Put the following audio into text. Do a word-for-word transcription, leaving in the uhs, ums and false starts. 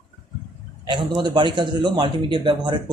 এখন তোমাদের বাড়ির কাজ রইল মাল্টিমিডিয়া ব্যবহারের।